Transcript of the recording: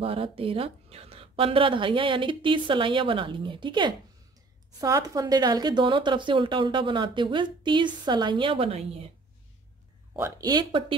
12, 13, 15 धारियां यानी कि 30 सलाइयां बना ली हैं। ठीक है, 7 फंदे डाल के दोनों तरफ से उल्टा उल्टा बनाते हुए 30 सलाइयां बनाई हैं। और एक पट्टी।